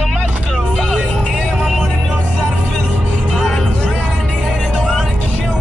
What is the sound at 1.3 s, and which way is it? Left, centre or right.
Music, centre.